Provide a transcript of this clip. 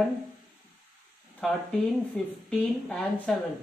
13, 15 and 17.